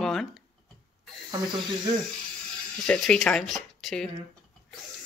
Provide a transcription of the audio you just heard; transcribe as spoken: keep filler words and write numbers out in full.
One. How many times did you do? You said three times. Two. Yeah.